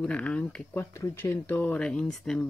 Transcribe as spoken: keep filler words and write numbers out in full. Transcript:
Dura anche quattrocento ore in stand.